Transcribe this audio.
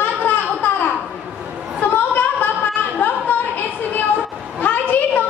Sumatera Utara. Semoga Bapak Dr. Insinyur Haji.